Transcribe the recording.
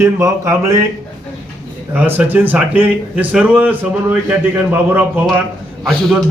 भाऊ कांबळे, सचिन साठे हे सर्व समन्वयक या ठिकाणी, बाबूराव पवार, आशुतोष.